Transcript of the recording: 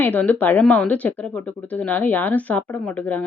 இது வந்து பழமா வந்து சர்க்கரை போட்டு கொடுத்ததுனால யாரும் சாப்பிட மாட்டேங்கிறாங்க.